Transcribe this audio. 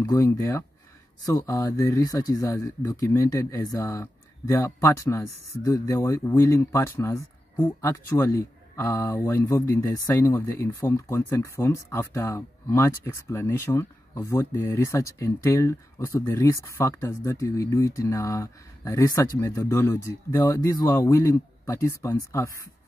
Going there. So the research is documented as their partners, they were willing partners who actually were involved in the signing of the informed consent forms after much explanation of what the research entailed, also the risk factors that we do it in a research methodology. These were willing participants.